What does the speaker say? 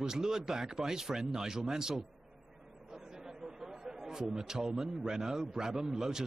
Was lured back by his friend Nigel Mansell. Former Toleman, Renault, Brabham, Lotus